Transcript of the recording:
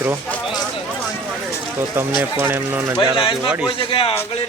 તો તમને પણ એમનો નજારો જોવાડીશ.